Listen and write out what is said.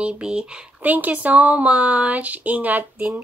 Thank you so much. Ingat din.